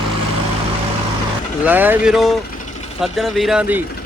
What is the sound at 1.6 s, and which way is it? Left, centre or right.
Speech, centre.